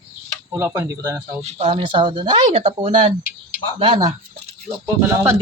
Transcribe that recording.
Wala pa, hindi pa tayo nasahod. Pa kami nasahod doon. Ay, natapunan. Wala na. Wala pa, Wala pa. kailangan.